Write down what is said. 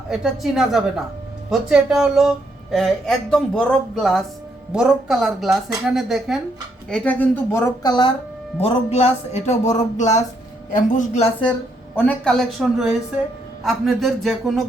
এটা চিনা যাবে না। হচ্ছে এটা হলো একদম বরফ গ্লাস, বরফ কালার গ্লাস। এখানে দেখেন এটা কিন্তু বরফ কালার, বরফ গ্লাস, এটাও বরফ গ্লাস। অ্যাম্বুশ গ্লাসের অনেক কালেকশন রয়েছে। আপনাদের যে কোনো।